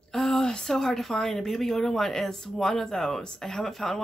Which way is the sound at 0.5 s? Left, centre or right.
Centre.